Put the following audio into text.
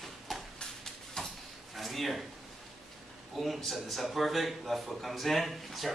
I'm here. Boom, set this up perfect. Left foot comes in. Start.